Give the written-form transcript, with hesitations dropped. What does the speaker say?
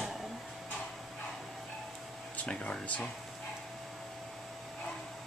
Just make it harder to see.